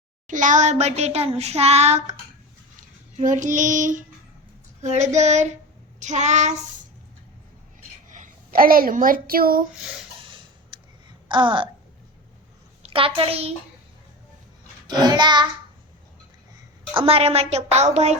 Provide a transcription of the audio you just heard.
Flower બટેટાનું શાક, રોટલી, હળદર, છાશ, તળેલું મરચું, કાકડી, કેળા, અમારા માટે પાવભાજી.